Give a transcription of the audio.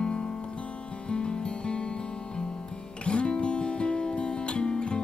(no speech)